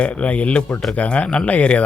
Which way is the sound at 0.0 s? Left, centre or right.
Left.